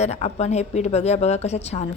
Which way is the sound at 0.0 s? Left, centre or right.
Left.